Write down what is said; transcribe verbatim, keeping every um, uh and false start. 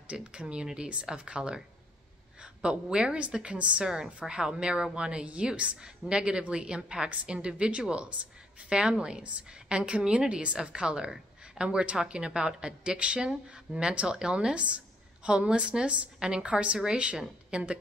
Communities of color. But where is the concern for how marijuana use negatively impacts individuals, families, and communities of color? And we're talking about addiction, mental illness, homelessness, and incarceration in the